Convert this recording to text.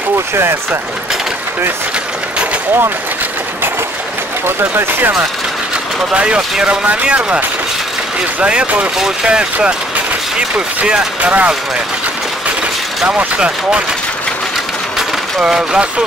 Получается. То есть он вот это сено подает неравномерно, из-за этого и получается кипы все разные. Потому что он засунул.